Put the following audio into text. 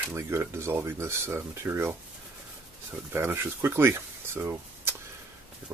Good at dissolving this material, so it vanishes quickly. So you're